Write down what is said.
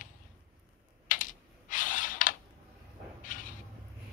(no speech)